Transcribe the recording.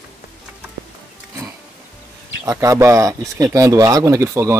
Acaba esquentando a água naquele fogão.